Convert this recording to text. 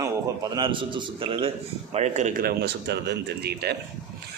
ஓஹோ, 16 சுற்று சுற்றுறது வழக்கம் இருக்கிறவங்க சுற்றுறதுன்னு தெரிஞ்சுக்கிட்டேன்.